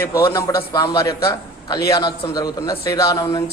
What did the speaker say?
పౌర్ణమి పూట స్వామివారి యొక్క కళ్యాణోత్సవం జరుగుతుంది. శ్రీరామనవమి నుంచి.